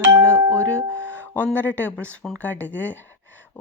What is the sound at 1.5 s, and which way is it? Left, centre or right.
Speech, left.